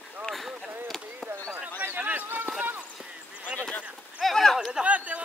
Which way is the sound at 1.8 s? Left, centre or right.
Right.